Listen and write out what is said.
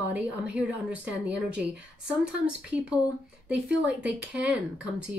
I'm here to understand the energy. Sometimes people, they feel like they can come to you.